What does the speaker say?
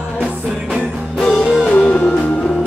Singing.